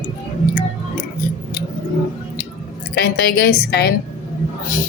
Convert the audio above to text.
Kain tayo guys, kain.